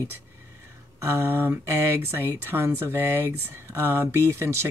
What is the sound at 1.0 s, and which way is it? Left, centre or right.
Speech, right.